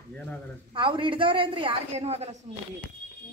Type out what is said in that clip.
ಅವ್ರು ಹಿಡ್ದವ್ರೆ ಅಂದ್ರೆ ಯಾರಿಗೇನು ಆಗಲ್ಲ, ಸುಮ್ಮನೆ.